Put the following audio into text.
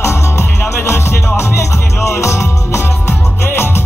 Ok, dáme to ještě jednou a pěkně do očí. OK.